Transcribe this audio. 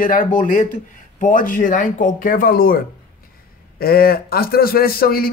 Gerar boleto, pode gerar em qualquer valor. As transferências são ilimitadas.